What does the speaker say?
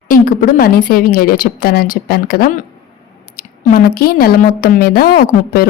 ఇంక ఇప్పుడు money saving idea చెప్తానని చెప్పాను కదా. మనకి నెల మొత్తం మీద ఒక 30